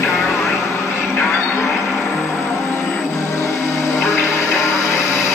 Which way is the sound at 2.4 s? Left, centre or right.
Left.